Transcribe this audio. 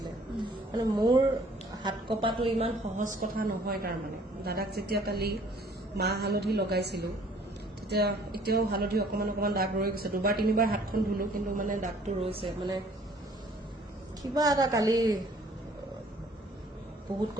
মানে মোৰ হাত কপাটো ইমান সহজ কথা নহয়। তাৰমানে দাদাক যেতিয়া কালি মাহ হালধি লগাইছিলোঁ, তেতিয়া এতিয়াও হালধি অকণমান অকণমান দাগ ৰৈ গৈছে। দুবাৰ তিনিবাৰ হাতখন ধুলো, কিন্তু মানে দাগটো ৰৈছে। মানে কিবা এটা কালি বহুত।